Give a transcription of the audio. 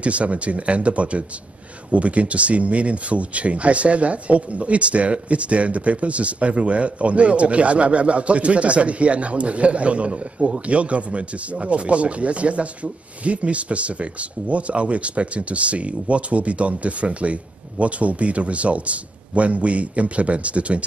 2017 and the budget, we'll begin to see meaningful changes. I said that. Oh, no, it's there. It's there in the papers. It's everywhere on the internet. Okay, I thought you said I said it here now. No, no. Oh, okay. Your government is actually of course, okay. Yes, that's true. Give me specifics. What are we expecting to see? What will be done differently? What will be the results when we implement the 20?